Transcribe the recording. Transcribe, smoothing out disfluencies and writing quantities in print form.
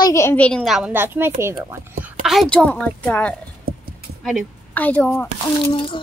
Like invading that one. That's my favorite one. I don't like that. I do. I don't. Oh my god.